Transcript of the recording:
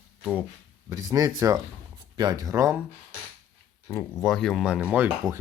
То різниця в 5 грам. Ну, ваги в мене мають.